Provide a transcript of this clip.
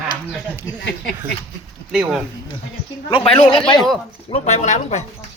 ลีโอ ลงไปลูก ลงไป ลงไป บักหลา ลงไป